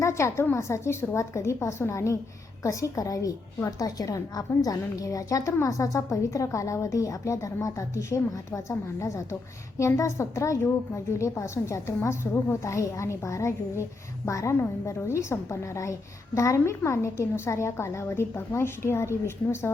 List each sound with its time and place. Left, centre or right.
0.0 s a woman's voice: left